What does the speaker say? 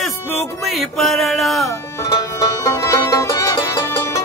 سپوږمۍ په رڼا.